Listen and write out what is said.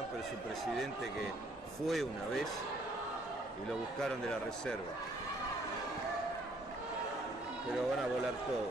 Pero es un presidente que fue una vez y lo buscaron de la reserva. Pero van a volar todo.